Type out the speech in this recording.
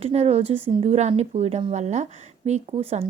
పుట్టినరోజు సింధూరాన్ని పూయడం వల్ల మీకు.